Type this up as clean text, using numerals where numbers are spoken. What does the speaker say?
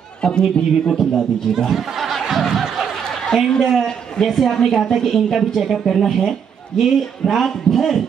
अपनी बीवी को खिला दीजिएगा। एंड जैसे आपने कहा था कि इनका भी चेकअप करना है, ये रात भर।